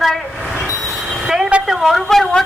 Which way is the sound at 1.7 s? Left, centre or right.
Centre.